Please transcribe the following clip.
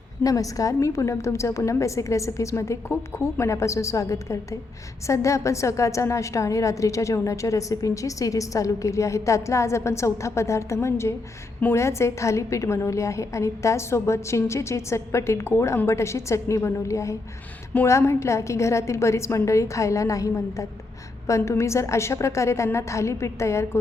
नमस्कार, मी पूनम तुमचं पूनम बेसिक रेसिपीजमध्ये खूप खूप मनापासून स्वागत करते. सध्या आपण सकाळचा नाश्ता आणि रात्रीच्या जेवणाच्या रेसिपींची सिरीज चालू केली आहे. त्यातला आज आपण चौथा पदार्थ म्हणजे मुळ्याचे थालीपीठ बनवले आहे आणि त्याचसोबत चिंचेची चटपटीत गोड आंबट अशी चटणी बनवली आहे. मुळा म्हटला की घरातील बरीच मंडळी खायला नाही म्हणतात, पण तुम्ही जर अशा प्रकारे त्यांना थालीपीठ तयार करून